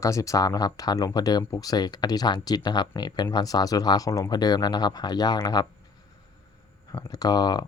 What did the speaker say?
93นะครับฐานหลวงพ่อเดิมปลุกเสกอธิษฐานจิตนะครับนี่เป็นพรรษาสุดท้ายของหลวงพ่อเดิมแล้วนะครับ หายากนะครับ แล้วก็